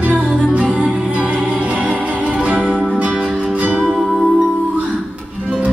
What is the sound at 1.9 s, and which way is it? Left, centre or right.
Music, right.